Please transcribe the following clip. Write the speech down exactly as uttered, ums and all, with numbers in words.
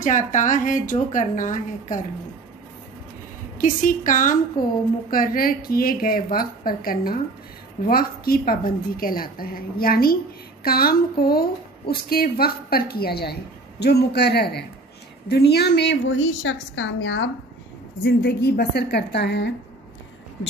जाता है जो करना है कर लो। किसी काम को मुकर्रर किए गए वक्त पर करना वक्त की पाबंदी कहलाता है, यानी काम को उसके वक्त पर किया जाए जो मुकर्रर है। दुनिया में वही शख्स कामयाब ज़िंदगी बसर करता है।